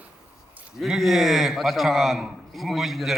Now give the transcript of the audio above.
여기에 화창한 춘부진절.